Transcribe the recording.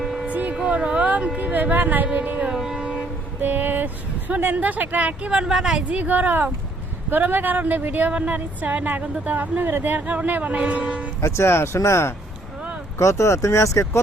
জি গরম, কিভাবে বানাই ভিডিও? তে শুনেন দর্শকরা, কিমান বানাই, জি গরম, গরমের কারণে ভিডিও বানার ইচ্ছা হয় না, কিন্তু তাও আপনাদের দেওয়ার কারণে বানাইছি। আচ্ছা শোনা, কত তুমি আজকে?